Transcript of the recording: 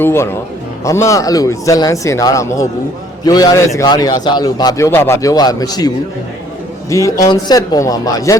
ပေါ့နော်ဘာမှအဲ့လိုဇာတ်လမ်းဆင်ထားတာမဟုတ်ဘူး။ပြောရတဲ့စကားတွေအစားအဲ့လိုဘာပြောပါဘာပြောပါမရှိဘူး။ဒီ on set ပေါ်မှာမှရိုက်။